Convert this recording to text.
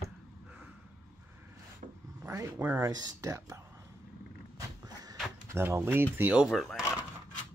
Right where I step. Then I'll leave the overlap.